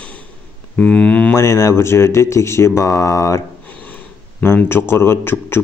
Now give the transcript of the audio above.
Міне, мына бір жерде текше бар. Мынаны жоғарыға чук чук.